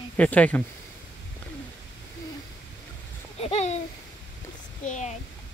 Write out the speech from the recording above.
Here, take them. Scared.